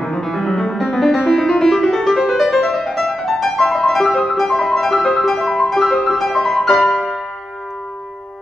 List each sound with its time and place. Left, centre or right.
0.0 s music: centre
0.9 s music: centre